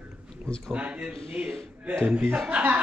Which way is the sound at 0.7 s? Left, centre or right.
Right.